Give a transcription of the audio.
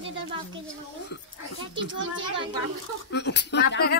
বাপকে। কি ঝোল। বাপকে।